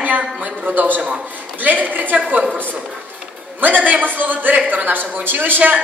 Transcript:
Ми продовжимо. Для відкриття конкурсу ми надаємо слово директору нашого училища.